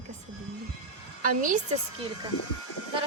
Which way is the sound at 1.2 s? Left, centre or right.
Right.